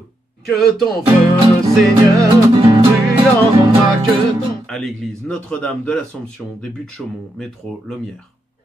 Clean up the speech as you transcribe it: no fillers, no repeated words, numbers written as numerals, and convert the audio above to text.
Que ton feu, Seigneur, brûle en moi, que ton... À l'église Notre-Dame de l'Assomption des Buttes-Chaumont, métro Laumière.